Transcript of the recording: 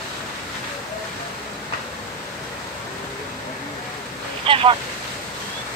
10-4.